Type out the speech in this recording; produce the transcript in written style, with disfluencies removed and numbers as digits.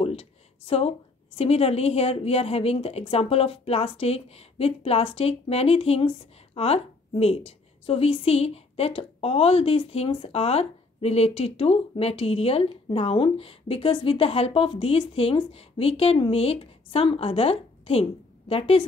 So similarly, here we are having the example of plastic. With plastic, many things are made. So we see that all these things are related to material noun, because with the help of these things we can make some other thing. That is